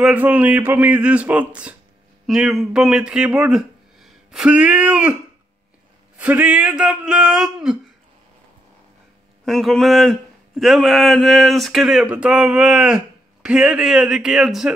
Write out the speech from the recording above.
I hvert fall ny på Midispot. Ny på mitt keyboard. Fred! Fred av lønn! Den kommer her. Den er skrevet av Per Erik Jensen.